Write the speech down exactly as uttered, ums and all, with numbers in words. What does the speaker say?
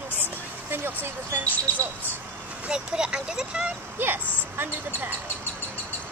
Then you'll see the finished results. Like put it under the pad? Yes, under the pad.